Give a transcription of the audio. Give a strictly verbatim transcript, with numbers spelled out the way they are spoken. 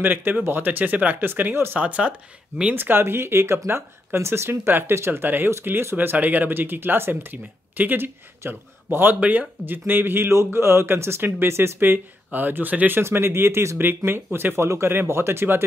में रखते हुए बहुत अच्छे से प्रैक्टिस करेंगे और साथ साथ मेंस का भी एक अपना कंसिस्टेंट प्रैक्टिस चलता रहे, उसके लिए सुबह साढ़े ग्यारह बजे की class M three में। ठीक है जी, चलो बहुत बढ़िया। जितने भी लोग कंसिस्टेंट बेसिस पे uh, जो सजेशंस मैंने दिए थे इस ब्रेक में उसे फॉलो कर रहे हैं, बहुत अच्छी बात है।